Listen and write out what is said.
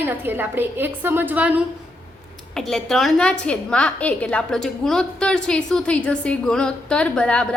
નથી, એટલે આપણે એક સમજવાનું. એટલે 3ના છેદમાં 1, એટલે આપણો જે ગુણોત્તર છે એ શું થઈ જશે? ગુણોત્તર બરાબર.